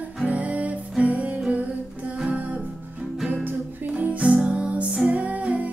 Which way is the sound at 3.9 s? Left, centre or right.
Right.